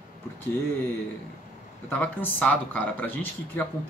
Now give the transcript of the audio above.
Porque eu tava cansado, cara. Pra gente que cria conteúdo.